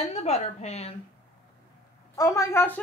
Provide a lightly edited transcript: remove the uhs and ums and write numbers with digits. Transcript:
In the butter pan. Oh my gosh,